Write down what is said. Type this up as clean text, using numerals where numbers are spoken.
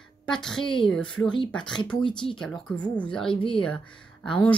Pas très fleuri, pas très poétique, alors que vous, vous arrivez à